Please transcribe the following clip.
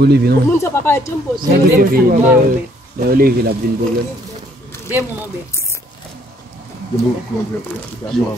Leve non. Moun sa pa parèt janm Si yo leve, lè yo leve l ap vin pwoblèm. De moun on bèf.